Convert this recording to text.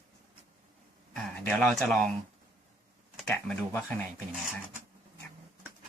เดี๋ยวเราจะลอง แกะมาดูว่าข้างในเป็นยังไงบ้างครับ